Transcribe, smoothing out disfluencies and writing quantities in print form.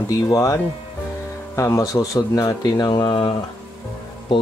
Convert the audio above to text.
D1. Masosolve natin ang